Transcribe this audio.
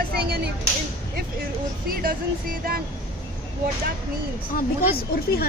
Saying, and if Urfi doesn't say that, what that means? Because Urfi.